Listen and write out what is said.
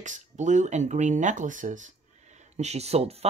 Blue and green necklaces. And she sold